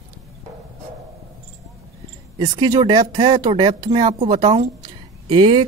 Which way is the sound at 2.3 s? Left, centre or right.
Centre.